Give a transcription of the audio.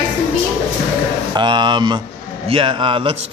Rice and beans? Yeah, let's